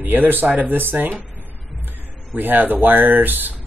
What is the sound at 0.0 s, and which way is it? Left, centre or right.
Speech, right.